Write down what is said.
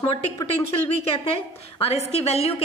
Osmotic potential भी कहते हैं। और इसकी वैल्यू।